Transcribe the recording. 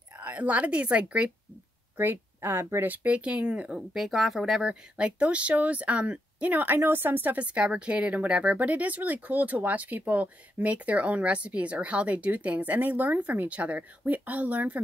A lot of these like great British Baking, Bake Off or whatever, like those shows, you know, I know some stuff is fabricated and whatever, but it is really cool to watch people make their own recipes or how they do things, and they learn from each other. We all learn from